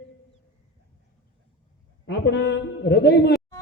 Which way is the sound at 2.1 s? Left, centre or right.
Left.